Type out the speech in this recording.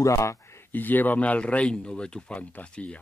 Y llévame al reino de tu fantasía.